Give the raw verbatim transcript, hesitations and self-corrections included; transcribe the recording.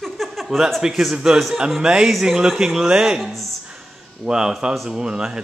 Well, that's because of those amazing looking legs. Wow, if I was a woman and I had